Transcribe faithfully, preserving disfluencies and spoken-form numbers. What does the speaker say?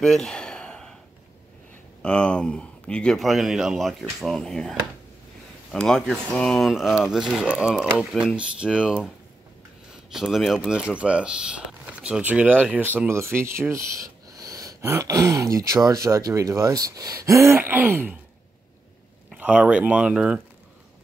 It. Um, you get probably gonna need to unlock your phone here. Unlock your phone. Uh, this is unopened still. So let me open this real fast. So check it out. Here's some of the features. You charge to activate device. Heart rate monitor.